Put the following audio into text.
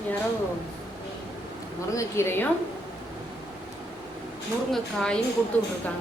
யாரோ முருங்கைக்கீரையும் முருங்கைக்காயும் கொடுத்து விட்ருக்காங்க.